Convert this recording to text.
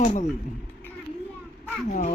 പറഞ്ഞത്. ആ.